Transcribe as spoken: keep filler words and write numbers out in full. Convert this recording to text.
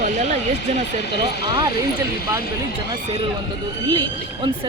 ಅಲ್ಲೆಲ್ಲ ಎಷ್ಟು ಜನ ಸೇರ್ತಾರೋ ಆ ರೇಂಜಲ್ಲಿ ಈ ಭಾಗದಲ್ಲಿ ಜನ ಸೇರಿರುವಂಥದ್ದು. ಇಲ್ಲಿ ಒಂದು.